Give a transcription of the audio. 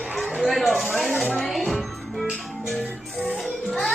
เลยดอกไม้ไหม